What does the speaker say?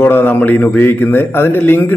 നമ്മൾ ഇതിന് ഉപയോഗിക്കുന്നത്. അതിന്റെ ലിങ്ക്.